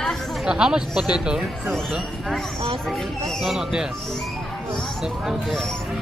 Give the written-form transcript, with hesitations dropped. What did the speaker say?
So how much potato? No, there. There.